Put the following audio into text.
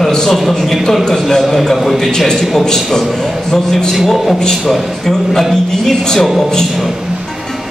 Создан не только для одной какой-то части общества, но для всего общества. И он объединит все общество.